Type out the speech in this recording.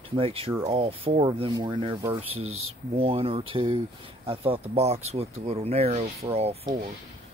to make sure all four of them were in there versus one or two. I thought the box looked a little narrow for all four.